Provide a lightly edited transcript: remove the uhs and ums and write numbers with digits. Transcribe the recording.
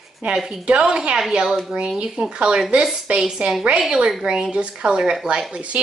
Now, if you don't have yellow green, you can color this space in regular green, just color it lightly. So